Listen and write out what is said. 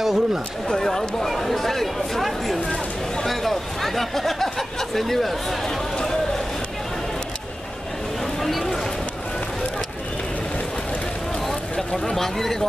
ঘুরুন না। এটা ফটো বাঁধিয়ে রেখে।